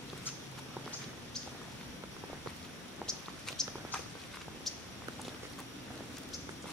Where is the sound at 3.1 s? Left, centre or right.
Centre.